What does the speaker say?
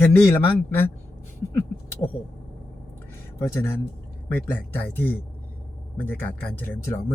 คนนี่ละมั้งนะ โอ้โห เพราะฉะนั้นไม่แปลกใจที่ บรรยากาศการเฉลิมฉลอง